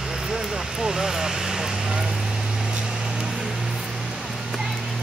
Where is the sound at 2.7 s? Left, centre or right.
Centre.